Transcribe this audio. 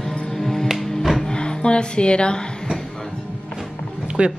Buonasera. Qui è.